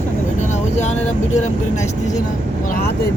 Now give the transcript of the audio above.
ওইটা না, ওই যে আনেরাম ভিডিও রাম করে নাচতেছে না, ওর হাতে।